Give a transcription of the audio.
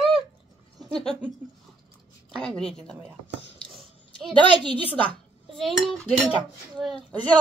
Ай, вредина моя. Давайте, иди сюда. Делинка. Сделала.